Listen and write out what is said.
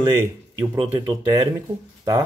relé e o protetor térmico, tá?